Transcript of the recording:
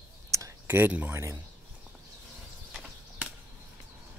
Good morning.